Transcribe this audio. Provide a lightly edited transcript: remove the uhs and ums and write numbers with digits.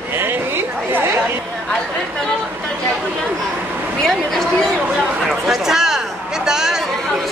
Alberto. Bien, me he vestido y voy a Chacha, ¿qué tal?